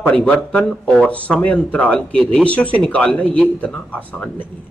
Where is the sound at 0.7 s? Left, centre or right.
Centre.